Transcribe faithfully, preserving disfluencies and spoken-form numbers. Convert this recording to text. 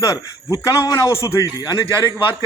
અંદર ભૂતકાળમાં પણ આ વસ્તુ થઈ હતી અને જ્યારે એક વાત.